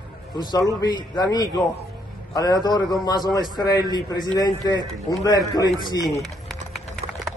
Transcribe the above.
Frustalupi D'Amico, allenatore Tommaso Maestrelli, presidente Umberto Lenzini.